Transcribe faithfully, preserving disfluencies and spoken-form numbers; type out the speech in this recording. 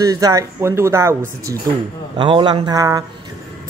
是在温度大概五十几度，然后让它。